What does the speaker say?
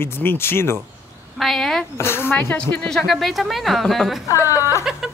Me desmentindo. Mas o Mike acho que não joga bem também não, né? Ah.